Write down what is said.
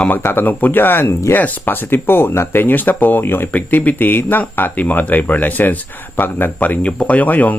Ang magtatanong po dyan, yes, positive po na 10 years na po yung effectivity ng ating mga driver license. Pag nagpa-renew po kayo ngayon,